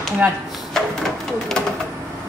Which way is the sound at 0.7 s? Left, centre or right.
Centre.